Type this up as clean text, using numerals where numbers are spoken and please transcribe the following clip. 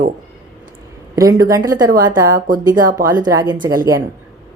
2 గంటల తరువాత కొద్దిగా పాలు త్రాగించగలిగాను.